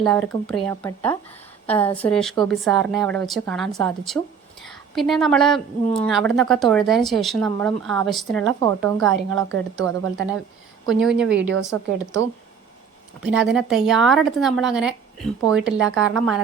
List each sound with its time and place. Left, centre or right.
0.0 s a woman's voice: centre
9.3 s a woman's voice: right
11.0 s a woman's voice: centre
11.6 s a woman's voice: centre
13.2 s a woman's voice: centre